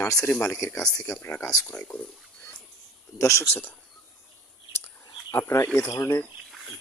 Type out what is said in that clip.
Nursery মালিকের কাছ থেকে আপনারা গাছ ক্রয় করুন। দর্শক শ্রোতা, আপনারা এ ধরনের